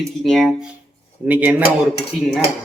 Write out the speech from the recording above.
இருக்கீங்க? இன்னைக்கு என்ன ஒரு குக்கிங்னா,